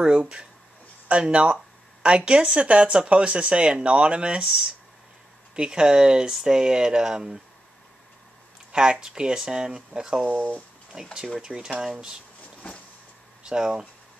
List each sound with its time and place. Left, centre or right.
0.0 s speech: right
5.6 s speech: right
8.7 s speech: centre
10.2 s speech: right
11.4 s speech: centre
13.4 s speech: right